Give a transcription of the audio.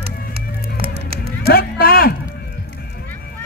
Rất ta.